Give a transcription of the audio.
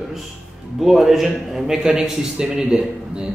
Bu aracın mekanik sistemini de